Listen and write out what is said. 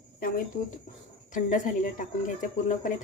त्यामुळे दूध थंड झालेलं टाकून घ्यायचं पूर्णपणे.